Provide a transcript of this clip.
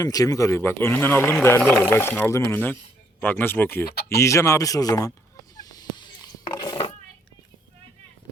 Kemik arıyor. Bak önünden aldığım değerli olur. Bak şimdi aldım önünden. Bak nasıl bakıyor. Yiyeceksin abisi o zaman.